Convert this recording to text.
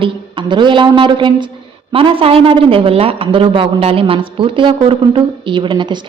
అందరూ ఎలా ఉన్నారు ఫ్రెండ్స్? మన సాయినాథుని దయవల్ల అందరూ బాగుండాలని మనస్ఫూర్తిగా కోరుకుంటూ ఈ వీడియో.